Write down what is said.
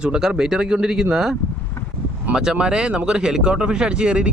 ചൂണ്ടക്കാർ bait ഇറക്കിക്കൊണ്ടിരിക്കുന്ന മച്ചന്മാരെ, നമുക്കൊരു helicopter fish അടിച്ച് കയറി.